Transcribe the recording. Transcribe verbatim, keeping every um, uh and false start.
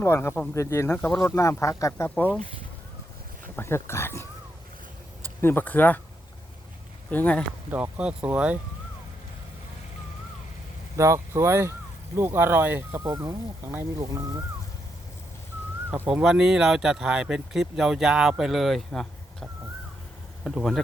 ร้อนครับผมเย็นๆครับกับรดน้ำผักกัดครับผม บรรยากาศ นี่มะเขือ เป็นไง ดอกก็สวย ดอกสวยลูกอร่อยครับผมโอ้ข้างในมีลูกหนึ่ง ครับผมวันนี้เราจะถ่ายเป็นคลิปยาวๆไปเลยนะครับผม มาดูบรรยา